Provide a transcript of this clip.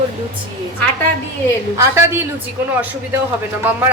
লুচি, আটা দিয়ে লুচি, আটা দিয়ে লুচি, কোনো অসুবিধাও হবে না। মাম্মার।